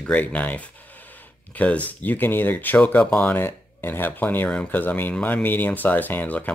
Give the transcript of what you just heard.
Great knife, because you can either choke up on it and have plenty of room, because I mean, my medium-sized hands will come